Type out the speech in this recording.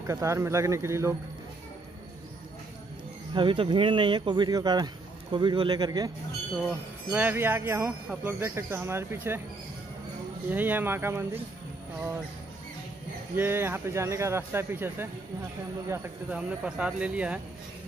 कतार में लगने के लिए लोग। अभी तो भीड़ नहीं है कोविड के कारण, कोविड को लेकर के। तो मैं अभी आ गया हूँ, आप लोग देख सकते हो हमारे पीछे यही है माँ का मंदिर और ये यहाँ पे जाने का रास्ता है पीछे से, यहाँ से हम लोग जा सकते हैं। तो हमने प्रसाद ले लिया है।